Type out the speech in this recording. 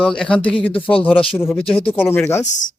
এখান থেকে কিন্তু ফল ধরা শুরু হবে, যেহেতু কলমের গাছ।